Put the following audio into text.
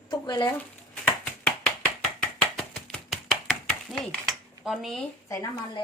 ทุบไปแล้ว นี่ ตอนนี้ใส่น้ำมันแล้ว